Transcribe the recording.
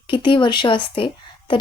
किती वर्ष असते? तर